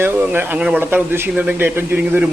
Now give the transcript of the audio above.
അങ്ങനെ വളർത്താൻ ഉദ്ദേശിക്കുന്നുണ്ടെങ്കിൽ ഏറ്റവും ചുരുങ്ങിയത് ഒരു